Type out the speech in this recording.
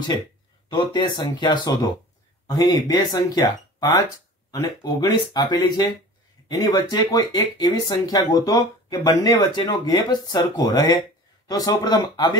છે, તો તે સંખ્યા શોધો. અહીં બે સંખ્યા 5 અને 19 આપેલી છે. એની વચ્ચે કોઈ એક એવી સંખ્યા ગોતો કે બંને વચ્ચેનો ગેપ સરખો રહે. તો સૌપ્રથમ આ બે